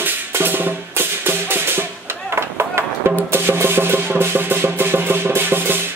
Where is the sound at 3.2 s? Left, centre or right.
Right.